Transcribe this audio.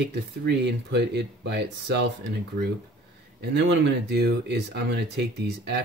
Take the 3 and put it by itself in a group. And then what I'm going to do is I'm going to take these